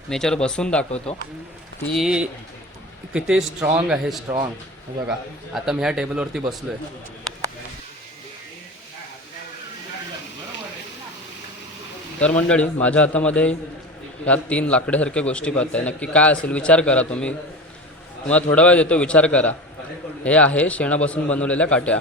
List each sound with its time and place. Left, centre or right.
0.1 s a man's voice: centre
0.9 s speech: left
2.0 s a man's voice: centre
5.5 s a man's voice: centre
12.5 s a man's voice: centre